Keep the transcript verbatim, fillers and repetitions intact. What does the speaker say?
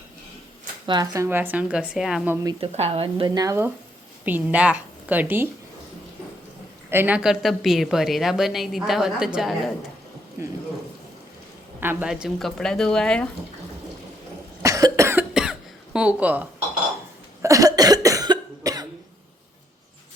વાસણ વાસણ ઘસે. આ મમ્મી તો ખાવાનું બનાવો, ભીંડા કઢી. એના કરતાં ભેળ ભરેલા બનાવી દીધા હોત તો ચાલત. હમ. આ બાજુ કપડાં ધોવાયા. હું કહો?